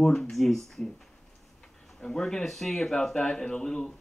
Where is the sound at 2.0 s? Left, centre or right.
Centre.